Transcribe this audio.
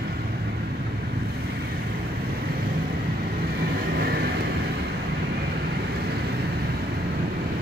(no speech)